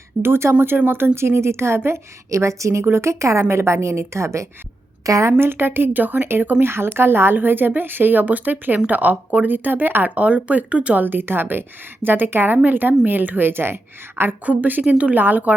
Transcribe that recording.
2 চামচের মতন চিনি দিতে হবে। এবার চিনিগুলোকে ক্যারামেল বানিয়ে নিতে হবে। ক্যারামেলটা ঠিক যখন এরকমই হালকা লাল হয়ে যাবে সেই অবস্থায় ফ্লেমটা অফ করে দিতে হবে আর অল্প একটু জল দিতে হবে যাতে ক্যারামেলটা মেল্ট হয়ে যায়। আর খুব বেশি কিন্তু লাল করা।